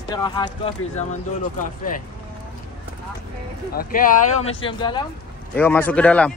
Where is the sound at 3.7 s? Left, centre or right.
Left.